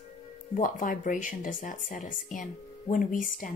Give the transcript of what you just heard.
What vibration does that set us in when we stand